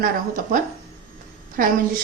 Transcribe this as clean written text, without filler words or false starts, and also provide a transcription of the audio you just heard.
आहोत आपण. फ्राय म्हणजे.